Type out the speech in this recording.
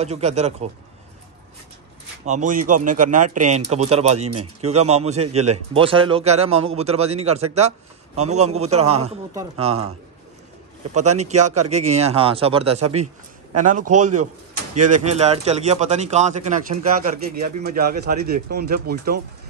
चुके अंदर रखो। मामू जी को हमने करना है ट्रेन कबूतरबाजी में, क्योंकि मामू से जिले बहुत सारे लोग कह रहे हैं मामू कबूतरबाजी नहीं कर सकता। मामू को हम कबूतर, हाँ, तो पता नहीं क्या करके गए हैं। हाँ, ज़बरदस्त। अभी इन्होंने खोल दो। ये देखें, लाइट चल गया, पता नहीं कहाँ से कनेक्शन क्या करके गया। अभी मैं जाके सारी देखता हूँ, उनसे पूछता हूँ।